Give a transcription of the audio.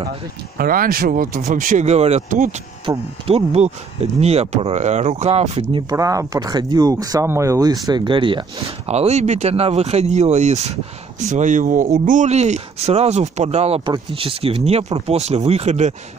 Раньше, вот вообще говоря, тут был Днепр, рукав Днепра подходил к самой Лысой горе. А Лыбедь, она выходила из своего удолья, сразу впадала практически в Днепр после выхода.